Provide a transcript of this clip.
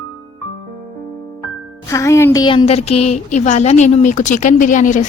Hi అండి అందరికీ. ఇవాళ నేను మీకు చికెన్ బిర్యానీ.